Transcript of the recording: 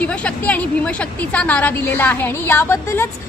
शिवशक्ती आणि भीमशक्तीचा नारा दिलेला आहे आणि याबद्दलच.